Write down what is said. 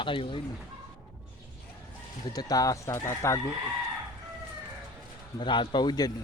Kayo ayun. Doon sa taas, tatatago. Marami pa ho dyan.